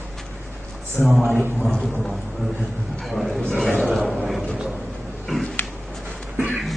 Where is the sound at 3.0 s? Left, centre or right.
Centre.